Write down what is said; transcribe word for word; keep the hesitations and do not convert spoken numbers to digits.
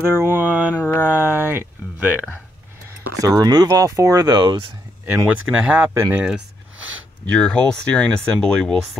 Another one right there. So remove all four of those, and what's gonna happen is your whole steering assembly will